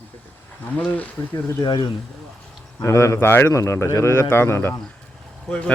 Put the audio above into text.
നമ്മൾ പിടിച്ചെടുത്തിട്ട് കാര്യമൊന്നുമില്ല. താഴുന്നുണ്ട് കണ്ടോ, ചെറുക താന്നുണ്ടോ.